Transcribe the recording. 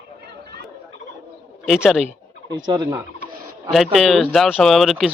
এই চারেই? এই চরে না। যাইতে যাওয়ার সময় আবার কিছু।